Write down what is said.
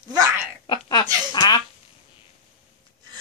Rawr.